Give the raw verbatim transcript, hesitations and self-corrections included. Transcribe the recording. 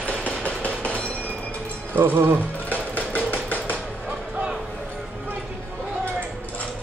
Oh, oh, oh.